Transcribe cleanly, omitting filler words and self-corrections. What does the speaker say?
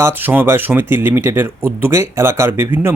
তাঁত সমবায় সমিতি লিমিটেডের উদ্যোগে এলাকার বিভিন্ন।